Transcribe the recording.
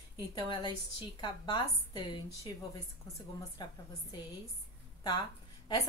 Então ela estica bastante, vou ver se consigo mostrar pra vocês, tá? Essa